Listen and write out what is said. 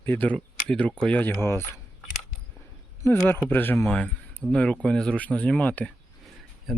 Під рукоять газу. Ну і зверху прижимаємо. Одною рукою незручно знімати. Я